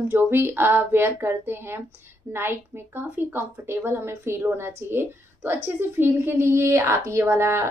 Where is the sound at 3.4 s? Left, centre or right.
Right.